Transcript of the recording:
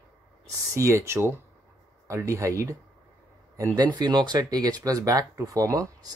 CHO aldehyde, and then phenoxide take H plus back to form a